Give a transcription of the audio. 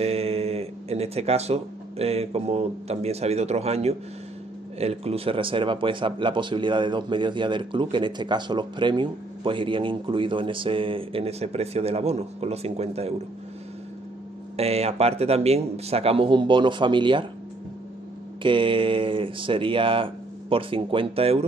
En este caso, como también se ha habido otros años, el club se reserva pues la posibilidad de dos medios días del club, que en este caso los premium pues irían incluidos en ese precio del abono, con los 50 euros. Aparte también sacamos un bono familiar que sería por 50 euros.